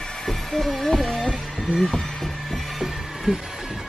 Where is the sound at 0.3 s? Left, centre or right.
Centre.